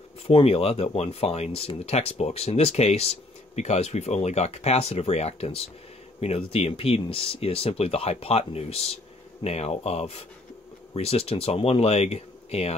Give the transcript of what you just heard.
formula that one finds in the textbooks. In this case, because we've only got capacitive reactance, we know that the impedance is simply the hypotenuse now of resistance on one leg and